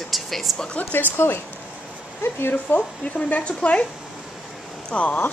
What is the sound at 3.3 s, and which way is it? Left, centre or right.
Speech, left.